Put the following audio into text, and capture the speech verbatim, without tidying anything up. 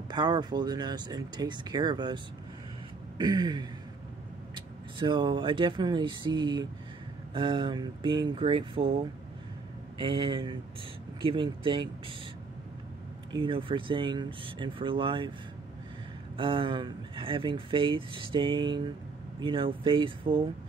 Powerful than us and takes care of us. So I definitely see um, being grateful and giving thanks, you know, for things and for life. Um, having faith, staying, you know, faithful.